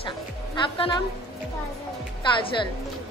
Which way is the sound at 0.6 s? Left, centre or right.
Centre.